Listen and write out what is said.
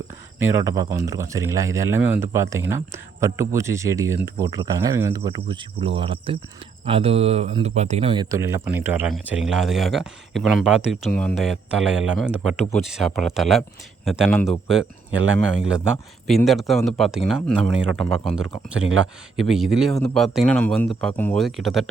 நீரோட்டம் பார்க்க வந்திருக்கோம். சரிங்களா? இது எல்லாமே வந்து பார்த்திங்கன்னா பட்டுப்பூச்சி செடி வந்து போட்டிருக்காங்க. இவங்க வந்து பட்டுப்பூச்சி புழு வளர்த்து அது வந்து பார்த்திங்கன்னா இவங்க தொழிலாக பண்ணிட்டு வர்றாங்க. சரிங்களா? அதுக்காக இப்போ நம்ம பார்த்துக்கிட்டு இருந்த அந்த தழை எல்லாமே இந்த பட்டுப்பூச்சி சாப்பிட்ற தழை, இந்த தென்னந்தோப்பு எல்லாமே அவங்களது தான். இப்போ இந்த இடத்த வந்து பார்த்திங்கன்னா நம்ம நீரோட்டம் பார்க்க வந்திருக்கோம். சரிங்களா? இப்போ இதுலேயே வந்து பார்த்திங்கன்னா நம்ம வந்து பார்க்கும்போது கிட்டத்தட்ட.